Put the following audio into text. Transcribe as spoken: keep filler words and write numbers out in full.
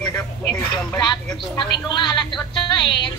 Sabi, sabi ko nga alas otso eh.